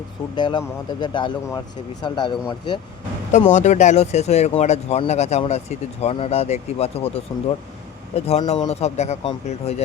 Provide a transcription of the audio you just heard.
Shoot দেখলাম, মহাদেব যা dialogue মারছে, বিশাল ডায়লগ মারছে। তো মহাদেবের ডায়লগ শেষ হয়ে এরকম একটা ঝর্ণার কাছে আমরা আসছি। তো ঝর্ণাটা দেখতেই পাচ্ছ কত সুন্দর। তো ঝর্ণা মনে সব দেখা কমপ্লিট হয়ে যায়।